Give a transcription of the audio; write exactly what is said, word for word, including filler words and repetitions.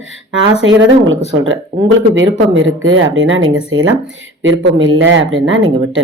நான் செய்கிறத உங்களுக்கு சொல்கிறேன். உங்களுக்கு விருப்பம் இருக்குது அப்படின்னா நீங்கள் செய்யலாம், விருப்பம் இல்லை அப்படின்னா நீங்கள் விட்டு.